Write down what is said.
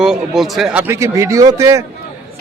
বলছে, আপনি কি ভিডিওতে?